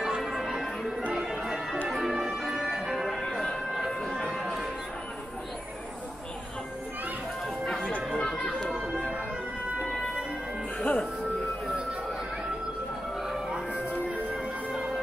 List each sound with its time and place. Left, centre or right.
0.0 s bell: centre
1.1 s music: centre
4.3 s a sound: centre
7.4 s music: centre
8.1 s chatter: centre
10.8 s music: left